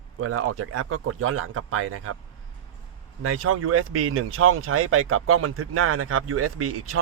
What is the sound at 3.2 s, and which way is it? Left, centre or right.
Speech, right.